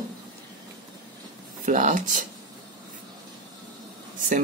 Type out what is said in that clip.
Flach.